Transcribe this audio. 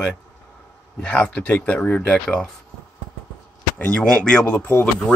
You have to take that rear deck off. And you won't be able to pull the